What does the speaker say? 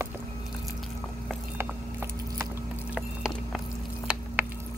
(no speech)